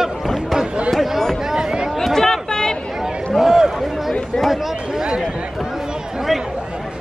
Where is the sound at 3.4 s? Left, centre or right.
Centre.